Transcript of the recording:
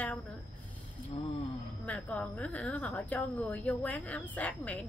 Nữa. Mà còn á hả, họ cho người vô quán ám sát mẹ.